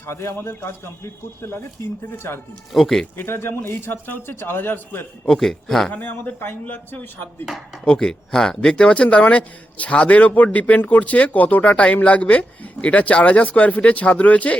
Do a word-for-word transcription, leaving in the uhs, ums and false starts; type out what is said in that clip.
ছাদে আমাদের কাজ কমপ্লিট করতে লাগে তিন থেকে চার দিন। ওকে। এটা যেমন এই ছাদটা হচ্ছে চার হাজার স্কোয়ার ফিট। ওকে হ্যাঁ। এখানে আমাদের টাইম লাগছে ওই সাত দিন। ওকে, হ্যাঁ, দেখতে পাচ্ছেন, তার মানে ছাদের ওপর ডিপেন্ড করছে কতটা টাইম লাগবে। এটা চার হাজার স্কোয়ার ফিটের ছাদ রয়েছে।